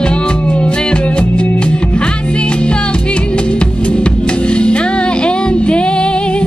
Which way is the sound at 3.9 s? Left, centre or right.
Left.